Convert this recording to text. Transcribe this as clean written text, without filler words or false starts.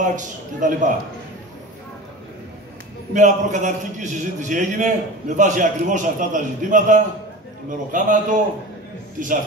κτλ. Μια προκαταρκτική συζήτηση έγινε με βάση ακριβώς αυτά τα ζητήματα, το μεροκάματο, τις